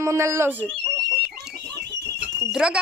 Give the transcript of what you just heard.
Salmonellozy. Droga